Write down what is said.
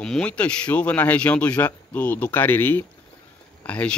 Muita chuva na região do Cariri. A região.